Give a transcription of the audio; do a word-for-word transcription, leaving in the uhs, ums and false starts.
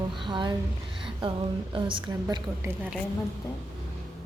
Hard scrubber ಕೊಟ್ಟಿದ್ದಾರೆ ಮತ್ತು.